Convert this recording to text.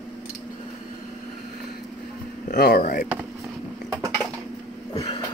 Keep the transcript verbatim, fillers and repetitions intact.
All right.